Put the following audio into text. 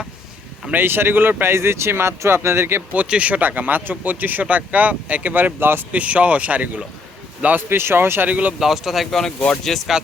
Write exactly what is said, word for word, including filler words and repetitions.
আমরা এই শাড়িগুলোর প্রাইস দিচ্ছি মাত্র আপনাদেরকে পঁচিশশো টাকা, মাত্র পঁচিশশো টাকা, একেবারে ব্লাউজ পিস সহ শাড়িগুলো। ব্লাউজ পিস সহ শাড়িগুলো, ব্লাউজটা থাকবে অনেক গর্জিয়াস কাজ।